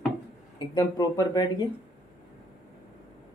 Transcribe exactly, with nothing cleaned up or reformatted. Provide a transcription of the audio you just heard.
एकदम प्रॉपर बैठ गया।